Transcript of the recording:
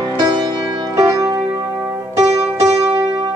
(no speech)